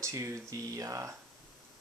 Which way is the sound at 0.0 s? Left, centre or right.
Right.